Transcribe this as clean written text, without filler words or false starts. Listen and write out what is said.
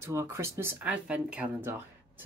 To our Christmas Advent calendar.